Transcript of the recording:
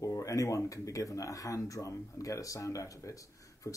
Or anyone can be given a hand drum and get a sound out of it. For